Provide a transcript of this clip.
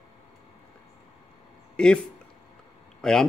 If I am